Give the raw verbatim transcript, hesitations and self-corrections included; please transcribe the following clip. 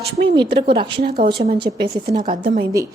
లక్ష్మీ మిత్రకు రక్షణ కవచం అని చెప్పేసి నాకు అర్థమైంది.